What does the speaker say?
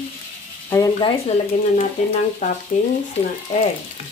Ayan guys, lalagyan na natin ng toppings na egg.